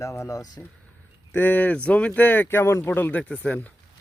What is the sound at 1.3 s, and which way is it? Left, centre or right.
Speech, left.